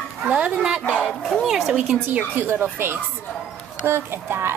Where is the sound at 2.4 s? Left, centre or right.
Right.